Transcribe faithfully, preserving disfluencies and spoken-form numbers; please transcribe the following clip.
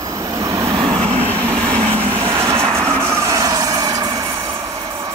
(no speech)